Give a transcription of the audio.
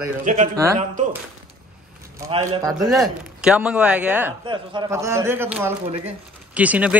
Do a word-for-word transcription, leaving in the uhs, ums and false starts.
हाँ? क्या मंगवाया गया है? पता नहीं देखा तुम्हारा खोले के। किसी ने।